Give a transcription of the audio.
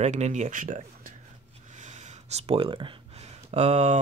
Dragon in the extra deck. Spoiler.